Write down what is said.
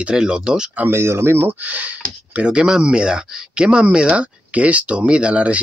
Los dos han medido lo mismo. Pero ¿qué más me da? ¿Qué más me da que esto mida la resistencia?